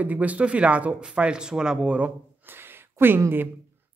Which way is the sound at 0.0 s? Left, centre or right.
Centre.